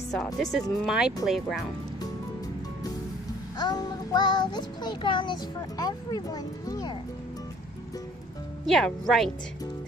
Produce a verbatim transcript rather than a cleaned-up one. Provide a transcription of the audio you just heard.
Saw. This is my playground. Um, well, this playground is for everyone here. Yeah, right.